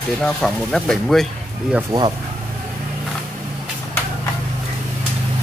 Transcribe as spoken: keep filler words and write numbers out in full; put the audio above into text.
Đến khoảng một mét bảy mươi đi là phù hợp.